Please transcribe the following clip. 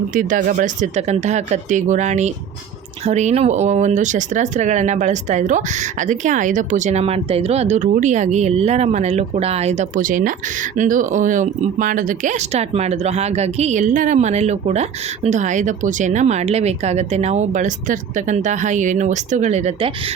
ಇದ್ದಾಗ ಬಳಸ್ತಿರ್ತಕ್ಕಂತಹ ಕತ್ತಿ, ಗುರಾಣಿ, ಅವರೇನು ಒಂದು ಶಸ್ತ್ರಾಸ್ತ್ರಗಳನ್ನು ಬಳಸ್ತಾಯಿದ್ರು, ಅದಕ್ಕೆ ಆಯುಧ ಪೂಜೆನ ಮಾಡ್ತಾಯಿದ್ರು. ಅದು ರೂಢಿಯಾಗಿ ಎಲ್ಲರ ಮನೆಯಲ್ಲೂ ಕೂಡ ಆಯುಧ ಪೂಜೆಯನ್ನು ಒಂದು ಮಾಡೋದಕ್ಕೆ ಸ್ಟಾರ್ಟ್ ಮಾಡಿದ್ರು. ಹಾಗಾಗಿ ಎಲ್ಲರ ಮನೆಯಲ್ಲೂ ಕೂಡ ಒಂದು ಆಯುಧ ಪೂಜೆಯನ್ನು ಮಾಡಲೇಬೇಕಾಗತ್ತೆ. ನಾವು ಬಳಸ್ತಿರ್ತಕ್ಕಂತಹ ಏನು ವಸ್ತುಗಳಿರುತ್ತೆ.